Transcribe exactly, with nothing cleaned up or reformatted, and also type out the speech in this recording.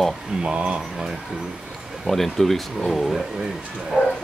Ma, more than two weeks. More than two weeks old. Where is that?